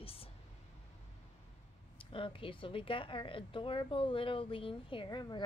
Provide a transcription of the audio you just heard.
Okay, so we got our adorable little Leene here, and we're